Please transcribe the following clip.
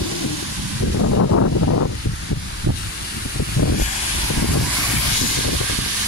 (no speech)